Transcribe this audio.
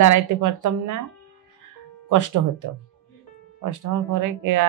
দাঁড়াইতে পারতাম না, কষ্ট হতো। কষ্ট হওয়ার পরে।